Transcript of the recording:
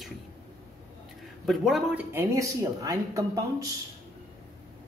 But what about NaCl, ionic compounds?